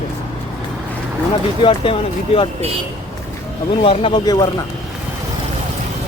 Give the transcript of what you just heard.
मला भीती वाटते, मला भीती वाटते. आपण वरणा बघूया, वरणा.